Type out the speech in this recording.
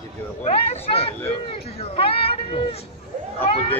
Και την αγόρευση της Ελέως. Αποτελεί.